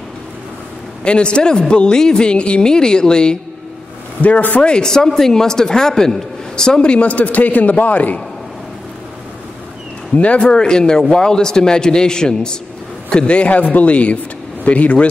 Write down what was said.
And instead of believing immediately, they're afraid something must have happened. Somebody must have taken the body. Never in their wildest imaginations could they have believed that he'd risen.